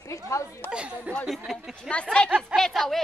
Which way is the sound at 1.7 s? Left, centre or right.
Centre.